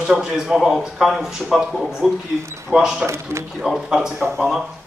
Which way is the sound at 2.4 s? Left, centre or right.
Right.